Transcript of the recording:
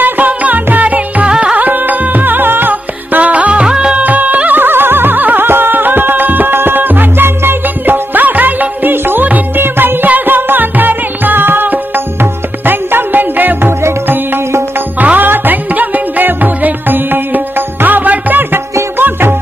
மாந்தரெல்லாம். வஞ்சனையின்றி பகையின்றி சூதின்றி வையகம் மாந்தரெல்லாம் தஞ்சம் என்றே உரைப்பி, தஞ்சம் என்றே உரைப்பி. அவள் பேர் சக்தி ஓம்.